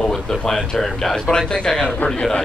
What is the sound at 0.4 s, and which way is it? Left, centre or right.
Speech, centre.